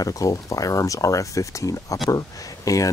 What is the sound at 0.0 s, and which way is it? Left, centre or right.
Speech, left.